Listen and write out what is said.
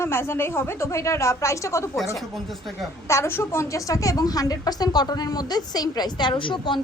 ম্যাজেন্ডাই হবে। তো ভাই, এটার প্রাইসটা কত পড়ছে? 1350 টাকা আপু। 1350 টাকা এবং 100% কটনের মধ্যে সেম প্রাইস 1350।